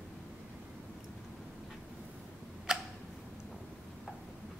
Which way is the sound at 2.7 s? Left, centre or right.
Centre.